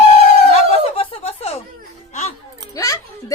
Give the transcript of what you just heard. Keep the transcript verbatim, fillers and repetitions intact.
না, বসো বসো বসো। হ্যাঁ। হ্যাঁ।